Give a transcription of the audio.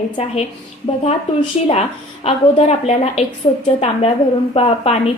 आहे. बघा, तुळशीला अगोदर आपल्याला एक स्वच्छ तांब्या भरून पाणी.